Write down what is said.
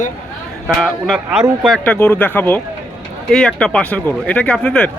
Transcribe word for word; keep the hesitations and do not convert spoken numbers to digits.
আহ, ওনার আরও কয়েকটা গরু দেখাবো। এই একটা পাশের গরু, এটা কি আপনাদের?